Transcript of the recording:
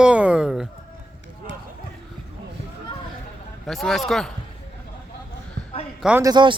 Nice nice 골. 가운데서.